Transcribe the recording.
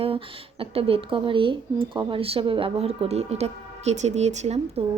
একটা bed কভারই cover হিসাবে ব্যবহার করি। এটা কেচে দিয়েছিলাম, তো।